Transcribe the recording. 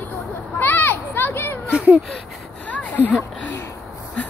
Hey, stop getting.